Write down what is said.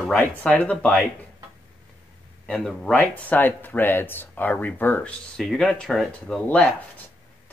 Right side of the bike, and the right side threads are reversed. So you're going to turn it to the left.